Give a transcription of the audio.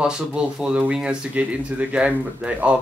Possible for the wingers to get into the game, but they are